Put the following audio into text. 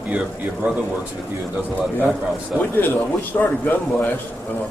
Your brother works with you and does a lot of background stuff. We did. We started Gunblast.